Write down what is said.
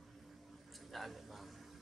Sẽដាក់lên bàn.